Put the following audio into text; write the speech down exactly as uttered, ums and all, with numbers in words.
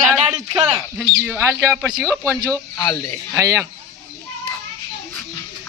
અડાડી જ ખરા. જી, હાલ જવા પડશે હો પાંચસો. હાલ દે. હા એમ.